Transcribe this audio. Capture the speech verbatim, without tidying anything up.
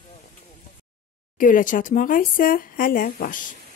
Gölə çatmağa isə hələ var.